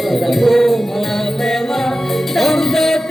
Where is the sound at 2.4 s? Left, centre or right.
Centre.